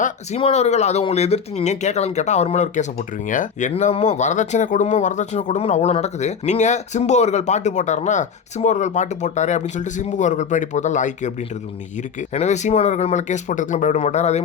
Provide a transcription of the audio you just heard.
சீமான் அவர்கள் அதை உங்களை எதிர்த்து நீங்க கேட்கலன்னு கேட்டா அவர் மேல ஒரு கேஸை போட்டுருவீங்க. என்னமோ வரதட்சணை கொடுமை வரதட்சணை கொடுமைன்னு அவ்வளவு நடக்குது. நீங்க சிம்பு அவர்கள் பாட்டு போட்டாருன்னா சிம்பு அவர்கள் பாட்டு போட்டாரு அப்படின்னு சொல்லிட்டு சிம்பு அவர்கள் பின்னாடி போதால் லாய்க்கு அப்படின்றது ஒன்று இருக்கு. எனவே சீமான் அவர்கள் மேல கேஸ் போட்டதுக்குலாம் பயப்பட மாட்டார். அதே.